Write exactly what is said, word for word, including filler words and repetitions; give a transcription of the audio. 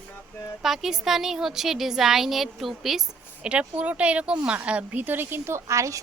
পাকিস্তানি হচ্ছে ডিজাইনের two piece. এটা পুরোটা এরকম ভিতরে কিন্তু আড়ি।